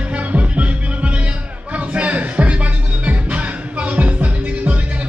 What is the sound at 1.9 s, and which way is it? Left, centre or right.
Music, right.